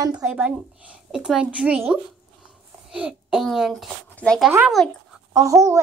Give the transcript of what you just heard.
Play button. It's my dream. And like I have like a whole